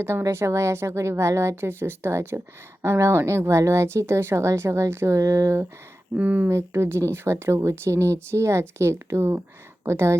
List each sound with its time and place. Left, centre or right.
0.0 s speech: right
6.1 s speech: centre
6.5 s speech: right